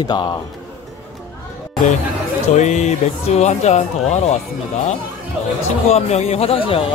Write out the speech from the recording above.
네, 저희 맥주 한 잔 더 하러 왔습니다. 친구 한 명이 화장실.